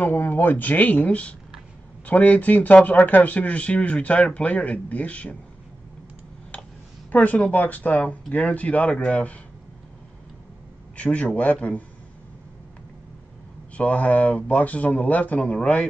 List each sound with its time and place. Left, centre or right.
0.0 s speech: left
7.1 s speech: left
11.0 s speech: centre
13.7 s speech: left